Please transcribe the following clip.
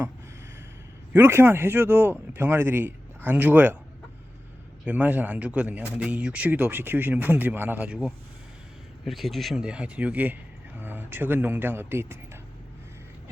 이렇게만 해줘도 병아리들이 안 죽어요. 웬만해서는 안 죽거든요. 근데 이 육식이도 없이 키우시는 분들이 많아가지고 이렇게 해주시면 돼요. 하여튼 이게 최근 농장 업데이트입니다.